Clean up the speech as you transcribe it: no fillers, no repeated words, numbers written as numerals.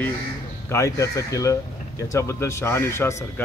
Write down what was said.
काय त्याचं केलं याच्याबद्दल शहानिशा सरकार.